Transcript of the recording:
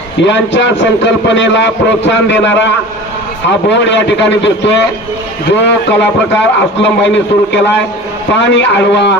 यांच्या संकल्पनेला प्रोत्साहन देणारा हा बोर्ड या ठिकाणी दिसतोय, जो कलाप्रकार असलमभाईंनी सुरू केलाय, पाणी अडवा.